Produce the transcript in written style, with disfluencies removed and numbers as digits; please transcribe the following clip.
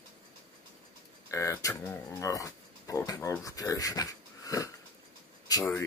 And turn on the post notifications so